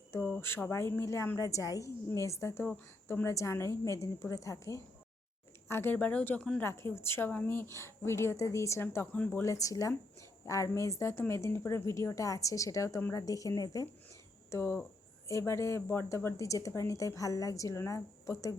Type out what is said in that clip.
তো সবাই মিলে আমরা যাই। মেজদা তো তোমরা জানোই মেদিনীপুরে থাকে। আগেরবারেও যখন রাখি উৎসব আমি ভিডিওতে দিয়েছিলাম তখন বলেছিলাম। আর মেজদা তো মেদিনীপুরের ভিডিওটা আছে, সেটাও তোমরা দেখে নেবে। তো এবারে বর্দা বর্দি যেতে পারিনি, তাই ভাল লাগছিল না। প্রত্যেক।